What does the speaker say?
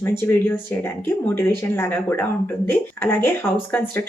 మంచి వీడియోస్ చేయడానికి మోటివేషన్ లాగా కూడా ఉంటుంది. అలాగే హౌస్ కన్స్ట్రక్షన్.